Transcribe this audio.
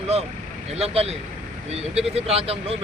ఎల్లంపల్లి ఈ ఎన్టీపీసీ ప్రాంతంలో.